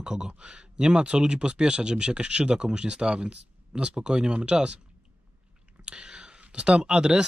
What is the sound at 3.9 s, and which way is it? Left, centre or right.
Speech, right.